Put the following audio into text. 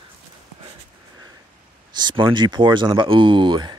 Spongy pores on the bottom. Ooh.